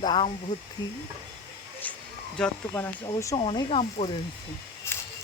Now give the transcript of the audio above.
আম ভর্তি যতক্ষণ আছে, অবশ্য অনেক আম পড়ে রয়েছে।